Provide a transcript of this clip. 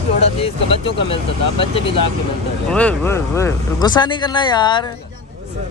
थोड़ा सा इसका बच्चों का मिलता था, बच्चे भी ला के मिलता था। गुस्सा नहीं करना यार।